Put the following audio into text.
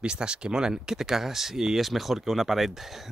Vistas que molan, que te cagas, y es mejor que una pared.